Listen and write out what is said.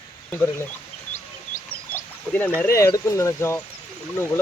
நண்பர்களே பார்த்தீங்கன்னா நிறைய எடுக்கணும்னு நினச்சோம், இன்னும்.